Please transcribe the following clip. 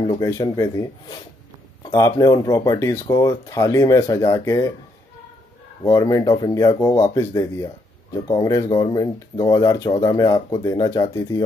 Location पे थी। आपने उन प्रॉपर्टीज़ को थाली में सजा के गवर्नमेंट ऑफ इंडिया को वापस दे दिया, जो कांग्रेस गवर्नमेंट 2014 में आपको देना चाहती थी।